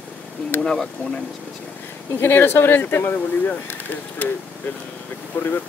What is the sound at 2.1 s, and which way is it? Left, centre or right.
Speech, left.